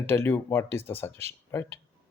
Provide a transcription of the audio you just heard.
Tell you what is the suggestion, right?